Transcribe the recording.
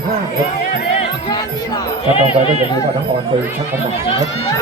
5ครับ ถ้าต่อไปก็จะมีว่าทั้งออนไปชั่งน้ำหนักนะครับ